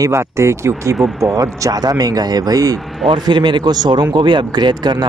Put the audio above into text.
बात है क्योंकि वो बहुत ज़्यादा महंगा है भाई। और फिर मेरे को शोरूम को भी अपग्रेड करना।